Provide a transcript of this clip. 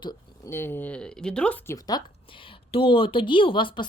відростків, так, то тоді у вас.